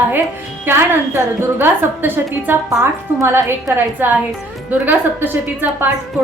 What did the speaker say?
आहे. त्यानंतर दुर्गा सप्तशतीचा पाठ तुम्हाला एक करायचा आहे. दुर्गा सप्तशतीचा पाठ.